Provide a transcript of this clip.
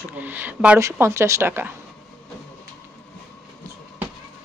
1250 টাকা।